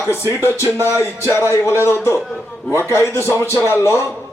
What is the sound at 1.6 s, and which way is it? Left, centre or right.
Speech, left.